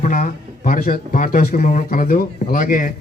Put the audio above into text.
పారితోషికం కలదు. అలాగే.